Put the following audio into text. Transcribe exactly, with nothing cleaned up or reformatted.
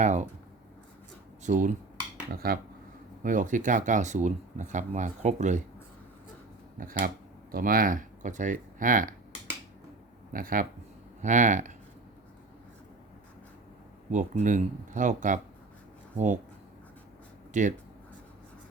า ศูนย์นะครับ ไม่ออกที่ เก้าเก้าศูนย์ นะครับ มาครบเลย นะครับ ต่อมาก็ใช้ ห้า นะครับ ห้า บวก หนึ่ง เท่ากับ หก เจ็ด